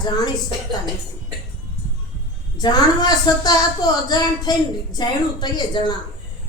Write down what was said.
જાણી શકતા નથી. જાણવા છતાં તો અજાણ થઈને જાણ્યું તઈએ જણાવ.